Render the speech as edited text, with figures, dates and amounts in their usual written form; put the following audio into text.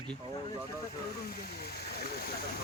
हो, जादा.